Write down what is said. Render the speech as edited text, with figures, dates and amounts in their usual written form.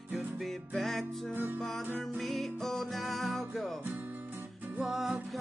You'd be back to bother me. Oh, now go. Walk.